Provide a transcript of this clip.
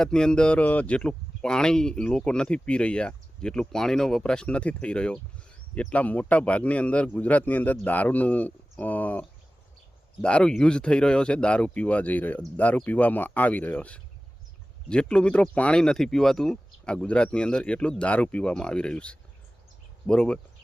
ગુજરાતની અંદર જેટલું પાણી લોકો નથી પી રહ્યા, જેટલું પાણીનો વપરાશ નથી થઈ રહ્યો, એટલા મોટા ભાગની અંદર ગુજરાતની અંદર દારૂ યુઝ થઈ રહ્યો છે, દારૂ પીવા જઈ રહ્યો, દારૂ પીવામાં આવી રહ્યો છે. જેટલું મિત્રો પાણી નથી પીવાતું આ ગુજરાતની અંદર, એટલું દારૂ પીવામાં આવી રહ્યું છે, બરોબર.